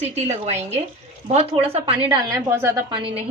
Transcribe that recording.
सीटी लगवाएंगे। बहुत थोड़ा सा पानी डालना है, बहुत ज़्यादा पानी नहीं।